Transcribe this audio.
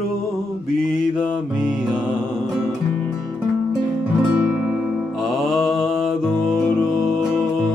Vida mía. Adoro.